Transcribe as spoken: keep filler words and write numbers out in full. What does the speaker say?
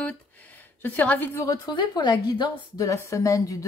Je suis ravie de vous retrouver pour la guidance de la semaine du deux.